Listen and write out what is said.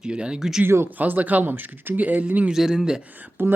Diyor. Yani gücü yok. Fazla kalmamış gücü. Çünkü 50'nin üzerinde. Bunlar.